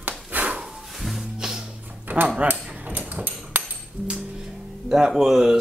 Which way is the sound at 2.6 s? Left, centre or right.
Right.